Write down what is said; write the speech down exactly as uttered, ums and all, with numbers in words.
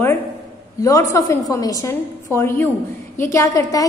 Lots of information for you. ये क्या करता है?